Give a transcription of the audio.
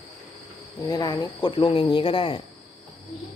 เวลานี้กดลงอย่างนี้ก็ได้